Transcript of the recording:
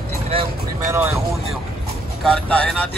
23, un 1 de junio. Cartagena.